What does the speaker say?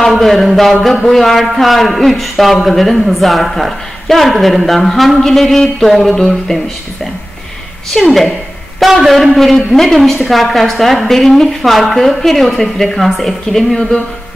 Dalgaların dalga boyu artar. 3. Dalgaların hızı artar. Yargılarından hangileri doğrudur demiş bize. Şimdi dalgaların periyodu ne demiştik arkadaşlar? Derinlik farkı periyot ve frekansı etkilemiyordu.